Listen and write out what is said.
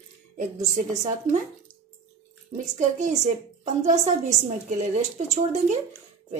एक दूसरे के साथ में मिक्स करके इसे 15 से 20 मिनट के लिए रेस्ट पे छोड़ देंगे।